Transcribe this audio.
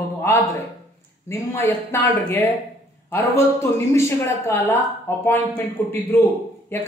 ಆದ್ರೆ ನಿಮ್ಮ ಯತ್ನಾಳ್ರಿಗೆ 60 ನಿಮಿಷಗಳ ಕಾಲ ಅಪಾಯಿಂಟ್ಮೆಂಟ್ ಕೊಟ್ಟಿದ್ರು.